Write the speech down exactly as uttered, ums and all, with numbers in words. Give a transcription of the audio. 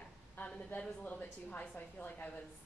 Um, and the bed was a little bit too high, so I feel like I was.